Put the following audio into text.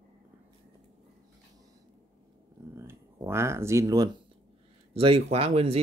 Khóa zin luôn, dây khóa nguyên zin.